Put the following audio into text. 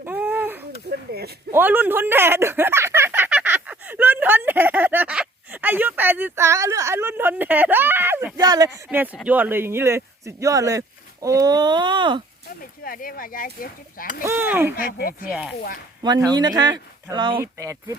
โอ้ รุ่นทนแดด รุ่นทนแดด อายุ83รุ่นทนแดดสุดยอดเลยแม่สุดยอดเลยอย่างนี้เลย สุดยอดเลย โอ้ ก็ไม่เชื่อได้ว่ายาย73ไม่เชื่อ 60กว่า วันนี้นะคะ เรา 80